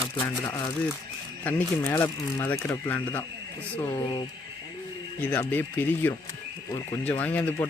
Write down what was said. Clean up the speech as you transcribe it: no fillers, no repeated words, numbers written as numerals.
Plant தான். அதாவது தண்ணிக்கு மேலே மிதக்கிற பிளான்ட் தான். ஸோ இது அப்படியே பிரிக்கிறோம். ஒரு கொஞ்சம் வாங்கி வந்து போட்டால்.